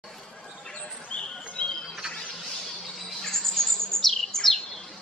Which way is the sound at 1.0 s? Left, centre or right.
Left.